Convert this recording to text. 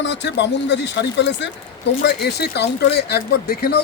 আছে বামুনগাছি শাড়ি প্যালেসে। তোমরা এসে কাউন্টারে একবার দেখে নাও।